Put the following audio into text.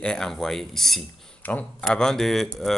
Est envoyé ici. Donc, avant de